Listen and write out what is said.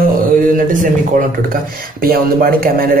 എന്നിട്ട് semi column ഇട്ട് കൊടുക്കുക. അപ്പോൾ ഞാൻ ഒന്നുപാടി കമാൻഡ്.